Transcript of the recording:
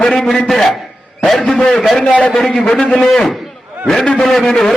முடித்து பரிசு கருங்கால கொடிக்கு கொண்டு செல்வோம் வேண்டும் செல்வோம் என்று.